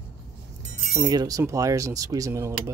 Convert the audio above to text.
I'm gonna get some pliers and squeeze them in a little bit.